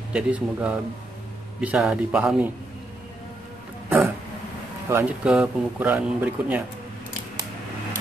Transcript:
Jadi semoga bisa dipahami. Lanjut ke pengukuran berikutnya.